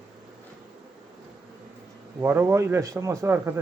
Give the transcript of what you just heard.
Varroa ilaçlaması arkadaşlar.